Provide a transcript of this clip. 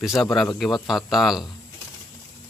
Bisa berakibat fatal.